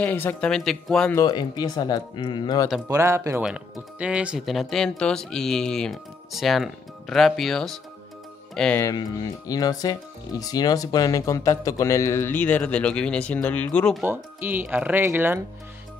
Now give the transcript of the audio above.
Exactamente cuándo empieza la nueva temporada, pero bueno, ustedes estén atentos y sean rápidos. Y no sé, y si no, se ponen en contacto con el líder de lo que viene siendo el grupo y arreglan.